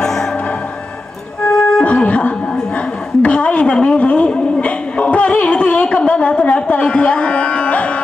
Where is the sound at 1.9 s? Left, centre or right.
Left.